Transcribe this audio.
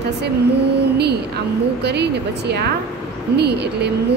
થશે મુની. આ મુ કરીને પછી આ ની, એટલે.